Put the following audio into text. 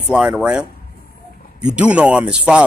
Flying around. You do know I'm his father.